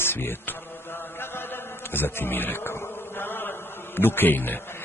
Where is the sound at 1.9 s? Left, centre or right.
Left.